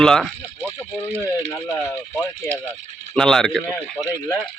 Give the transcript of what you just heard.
போட்ட பொருள் நல்ல குவாலிட்டியாக தான் இருக்கு. நல்லா இருக்கு. எதுவுமே குறை இல்லை.